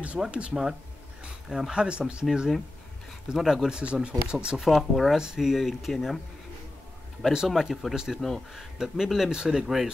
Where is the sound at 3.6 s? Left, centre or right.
Centre.